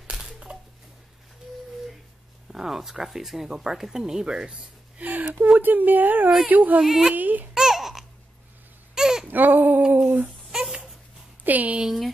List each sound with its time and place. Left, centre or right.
0.1 s a sound: right
2.5 s speech: centre
4.9 s a sound: right
5.6 s speech: right
6.8 s speech: centre
7.2 s speech: right
7.5 s babbling: centre
8.9 s baby cry: centre
9.3 s baby cry: right
9.8 s a sound: right
10.2 s babbling: centre
11.4 s a sound: right